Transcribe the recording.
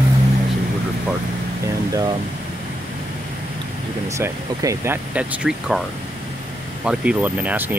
Actually, Woodruff Park. And I was going to say, okay, that streetcar. A lot of people have been asking.